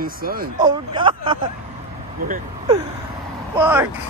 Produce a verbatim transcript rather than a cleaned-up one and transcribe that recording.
Son. Oh, God. Fuck.